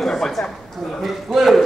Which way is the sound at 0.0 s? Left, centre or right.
Centre.